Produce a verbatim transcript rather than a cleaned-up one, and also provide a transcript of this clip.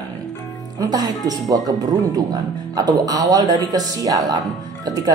Entah itu sebuah keberuntungan atau awal dari kesialan ketika.